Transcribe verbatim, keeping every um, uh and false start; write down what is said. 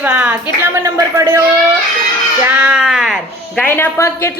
વાહ, કેટલામાં નંબર પડ્યો? ચાર. ગાયના પગ કેટલા?